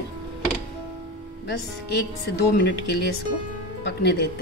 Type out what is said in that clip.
बस 1 से 2 मिनट के लिए इसको पकने देते हैं।